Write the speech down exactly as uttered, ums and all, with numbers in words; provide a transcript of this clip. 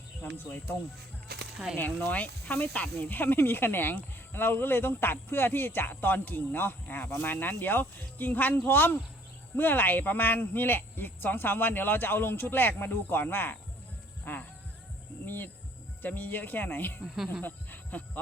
ลำสวยตรง แขนงน้อย ถ้าไม่ตัดนี่แทบไม่มีแขนง เราก็เลยต้องตัดเพื่อที่จะตอนกิ่งเนาะอ่าประมาณนั้นเดี๋ยวกิ่งพันธุ์พร้อม เมื่อไหร่ประมาณนี่แหละ อีกสองสามวันเดี๋ยวเราจะเอาลงชุดแรกมาดูก่อนว่า อ่า มี จะมีเยอะแค่ไหน